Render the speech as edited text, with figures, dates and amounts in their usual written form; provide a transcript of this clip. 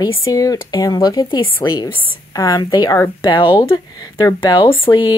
Bodysuit, and look at these sleeves. They are belled. They're bell sleeves.